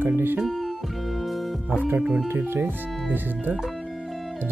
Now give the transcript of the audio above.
Condition. After 20 days, this is the